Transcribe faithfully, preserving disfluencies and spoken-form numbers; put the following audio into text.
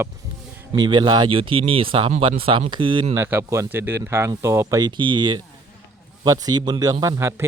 มีเวลาอยู่ที่นี่ สาม วัน สาม คืนนะครับ ก่อนจะเดินทางต่อไปที่ วัดศรีบุญเรืองบ้านหาดเพ